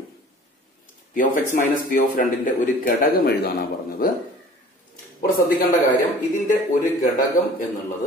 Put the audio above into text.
P of x minus P of രണ്ടിന്റെ ഒരു ഘടകം എഴുതാനാണ് പറഞ്ഞത്. ഇവിടെ ശ്രദ്ധിക്കേണ്ട കാര്യം, ഇതിന്റെ ഒരു ഘടകം എന്നുള്ളത്